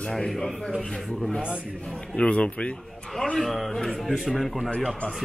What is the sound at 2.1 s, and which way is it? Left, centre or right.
Speech, left.